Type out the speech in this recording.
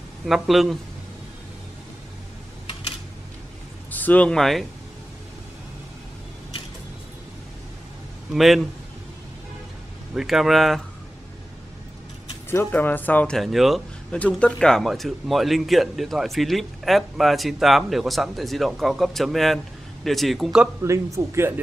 Nắp lưng, xương máy, main với camera trước, camera sau, thẻ nhớ. Nói chung tất cả mọi thứ, mọi linh kiện điện thoại Philips S398 đều có sẵn tại di động cao cấp.vn. Địa chỉ cung cấp linh phụ kiện.